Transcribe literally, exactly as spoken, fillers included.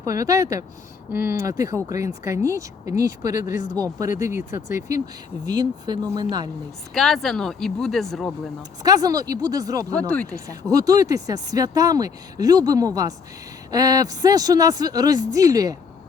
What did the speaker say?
Пам'ятаєте? М, "Тиха українська ніч", "Ніч перед Різдвом". Передивіться цей фільм, він феноменальний. Сказано і буде зроблено. Сказано і буде зроблено. Готуйтеся. Готуйтеся з святами, любимо вас. Е, все, що нас розділює,